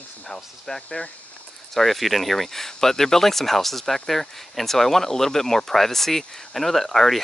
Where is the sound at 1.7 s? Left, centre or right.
Centre.